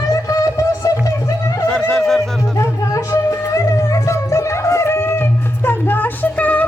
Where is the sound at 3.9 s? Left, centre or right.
Left.